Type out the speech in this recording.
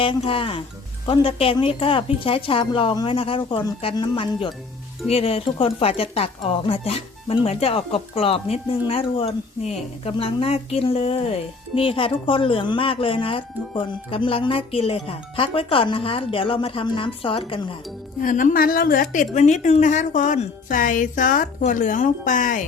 งค่ะ ก้นตะแกรงนี่ก็พี่ใช้ชามรองไว้นะคะ ทุกคนกันน้ำมันหยด นี่เลยทุกคนฝ่าจะตักออกนะจ๊ะมันเหมือนจะออกกรอบๆนิดนึงนะทุกคนนี่กำลังน่ากินเลย นี่ค่ะ ทุกคนเหลืองมากเลยนะทุกคนกำลังน่ากินเลยค่ะ พักไว้ก่อนนะคะ เดี๋ยวเรามาทำน้ำซอสกันค่ะน้ำมันเราเหลือติดไว้นิดนึงนะคะ ทุกคนใส่ซอสถั่วเหลืองลงไป